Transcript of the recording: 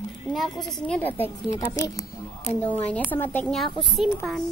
Ini aku susunnya ada tagnya, tapi gantungannya sama tagnya aku simpan.